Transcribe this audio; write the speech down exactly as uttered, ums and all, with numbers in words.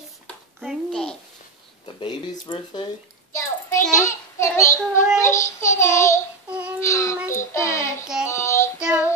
Birthday. The baby's birthday? Don't forget to make a wish today. Happy birthday.